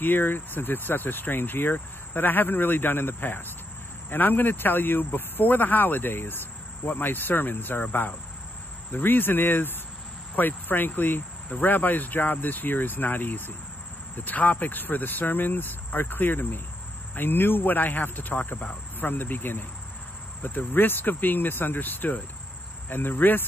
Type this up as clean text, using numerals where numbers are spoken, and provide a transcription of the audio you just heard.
Year, since it's such a strange year, that I haven't really done in the past. And I'm going to tell you before the holidays what my sermons are about. The reason is, quite frankly, the rabbi's job this year is not easy. The topics for the sermons are clear to me. I knew what I have to talk about from the beginning. But the risk of being misunderstood and the risk